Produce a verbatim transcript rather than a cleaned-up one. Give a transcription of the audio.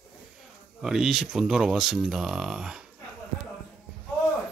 한 이십 분 돌아왔습니다.